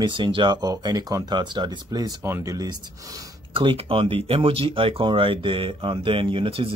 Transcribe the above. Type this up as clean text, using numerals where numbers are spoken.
Messenger or any contact that displays on the list. Click on the emoji icon right there, and then you notice.